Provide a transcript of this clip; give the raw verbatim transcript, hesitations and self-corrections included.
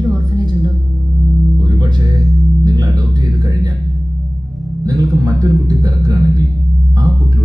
Orphanage ഉണ്ടോ? ഒരുപക്ഷേ നിങ്ങൾ അഡോപ്റ്റ് ചെയ്ത് കഴിഞ്ഞാൽ നിങ്ങൾക്ക് മറ്റൊരു കുട്ടി പിറക്കുകയാണെങ്കിൽ ആ കുട്ടിയോട്.